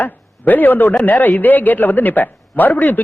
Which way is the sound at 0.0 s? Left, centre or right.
Left.